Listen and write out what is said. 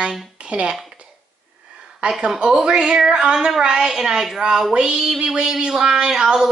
Connect. I come over here on the right and I draw a wavy, wavy line all the